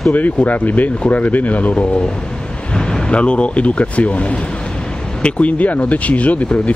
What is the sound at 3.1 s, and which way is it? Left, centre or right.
Speech, left.